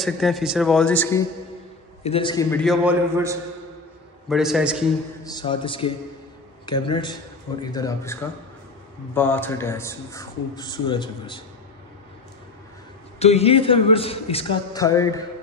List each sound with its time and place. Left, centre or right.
0.0 s a man's voice: centre
2.0 s a man's voice: centre
5.2 s speech: centre
13.2 s speech: centre